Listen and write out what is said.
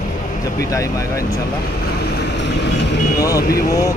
जब भी टाइम आएगा इंशाल्लाह। तो अभी वो।